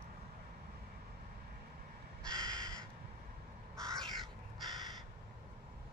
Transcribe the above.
(no speech)